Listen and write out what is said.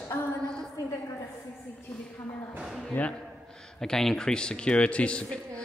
Oh, another thing, they got a CCTV camera here. Yeah. Again, increased security.